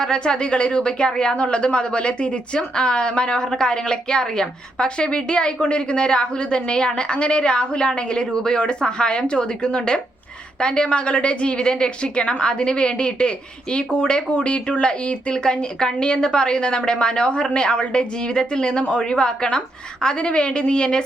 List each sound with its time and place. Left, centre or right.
0.0 s speech: left